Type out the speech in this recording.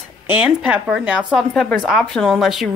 and pepper. Now, salt and pepper is optional unless you